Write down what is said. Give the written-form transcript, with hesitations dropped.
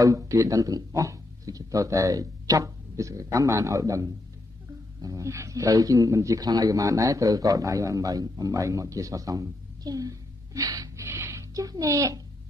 គេដឹងទាំងអស់ គឺជាតតែចប់បេសកកម្មបានឲ្យដឹង ត្រូវជាមិនជាខ្លាំងអីប្រហែលដែរ ត្រូវកដៃអំបែងមកជាសសង្ឃ ចា ចុះណែ។